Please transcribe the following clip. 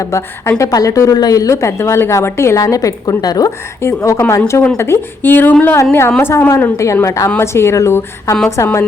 అబ్బా. అంటే పల్లెటూరుల్లో ఇల్లు పెద్దవాళ్ళు కాబట్టి ఇలానే పెట్టుకుంటారు. ఒక మంచం ఉంటుంది. ఈ రూమ్లో అన్ని అమ్మ సామాను ఉంటాయి అనమాట. అమ్మ చీరలు, అమ్మకు సంబంధించిన.